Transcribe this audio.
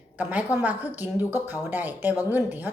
ก็หมายความว่าคือกินอยู่กับเขาได้ แต่ว่าเงินที่เฮา